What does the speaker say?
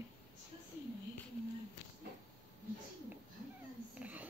地下水の影響があるとして一部を解体せず。